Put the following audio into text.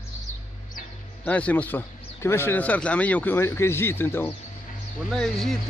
سي مصطفى، كيفاش صارت العملية وكيفاش جيت انت؟ والله جيت.